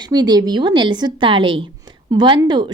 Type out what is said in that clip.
ಲಕ್ಷ್ಮೀದೇವಿಯು ನೆಲೆಸುತ್ತಾಳೆ. ಒಂದು.